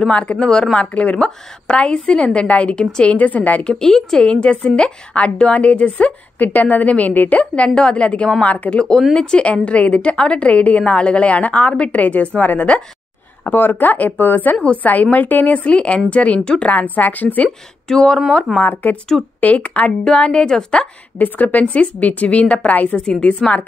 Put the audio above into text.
ഒരു മാർക്കറ്റിൽ നിന്ന് വേറൊരു മാർക്കറ്റിൽ വരുമ്പോൾ പ്രൈസിൽ എന്തുണ്ടായിരിക്കും? ചേഞ്ചസ് ഉണ്ടായിരിക്കും. ഈ ചേഞ്ചസിന്റെ അഡ്വാൻറ്റേജസ് കിട്ടുന്നതിന് വേണ്ടിയിട്ട് രണ്ടോ അതിലധികമോ മാർക്കറ്റിൽ ഒന്നിച്ച് എന്റർ ചെയ്തിട്ട് അവിടെ ട്രേഡ് ചെയ്യുന്ന ആളുകളെയാണ് ആർബിട്രേജേഴ്സ് എന്ന് പറയുന്നത്. അപ്പോൾ ഓർക്കുക, a person who simultaneously enter into transactions in two or more markets to take advantage of the discrepancies between the prices in these market.